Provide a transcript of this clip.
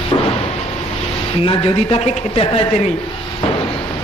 না যদি তাকে খেতে হয় তিনি।